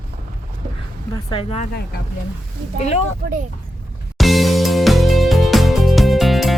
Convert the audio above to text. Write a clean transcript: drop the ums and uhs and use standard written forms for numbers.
बसायला जागा आहे का आपल्याला? पिलू? पुढे.